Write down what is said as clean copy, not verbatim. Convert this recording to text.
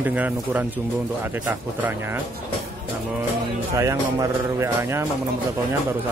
Dengan ukuran jumbo untuk akikah putranya. Namun sayang nomor WA-nya maupun nomor teleponnya baru.